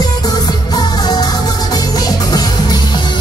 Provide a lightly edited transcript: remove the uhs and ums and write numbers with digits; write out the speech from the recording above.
되고 싶어. I wanna be me, me, me.